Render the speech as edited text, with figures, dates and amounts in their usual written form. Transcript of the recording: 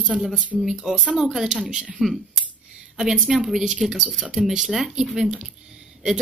Wrzucam dla Was filmik o samookaleczaniu się. A więc miałam powiedzieć kilka słów, co o tym myślę i powiem tak.